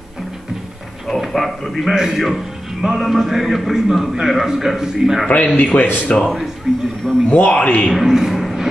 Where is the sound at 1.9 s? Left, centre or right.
Centre.